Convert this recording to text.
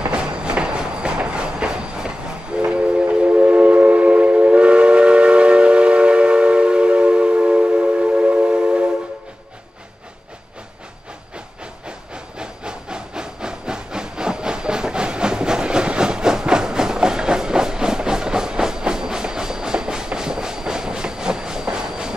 (no speech)